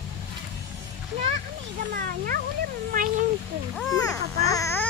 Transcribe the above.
Nya ambil gambar. Nya ulih main ku. Papa.